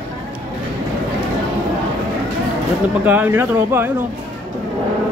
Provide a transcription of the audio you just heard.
Sarap ng pagkain nila, tropa. Ayun oh.